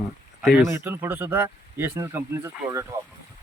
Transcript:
आणि आम्ही इथून पुढे सुद्धा एसएनएल कंपनीचंच प्रोडक्ट वापरतो.